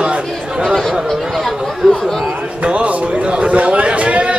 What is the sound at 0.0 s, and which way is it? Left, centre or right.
Chatter, right.